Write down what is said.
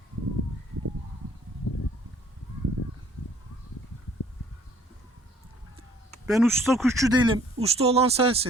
Ben usta kuşçu değilim. Usta olan sensin.